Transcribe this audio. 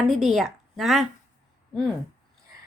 ที่ดีอะนะคะ